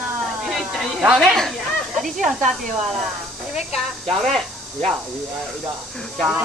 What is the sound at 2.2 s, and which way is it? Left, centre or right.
Speech, centre.